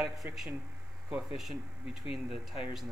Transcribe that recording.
Friction coefficient between the tires and the